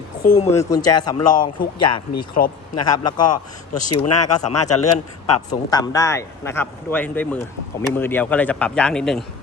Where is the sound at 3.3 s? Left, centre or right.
Left.